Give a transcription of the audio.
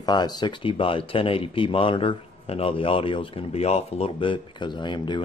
560 by 1080p monitor. I know the audio is going to be off a little bit because I am doing